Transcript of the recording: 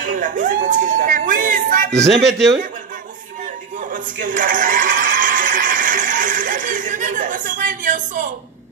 Zen pete wi.